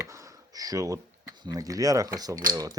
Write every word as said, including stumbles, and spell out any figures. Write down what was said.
Що от на гільярах особливо.